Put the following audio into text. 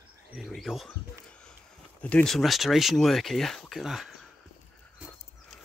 Here we go. They're doing some restoration work here. Look at that.